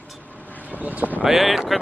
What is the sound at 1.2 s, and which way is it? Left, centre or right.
Speech, centre.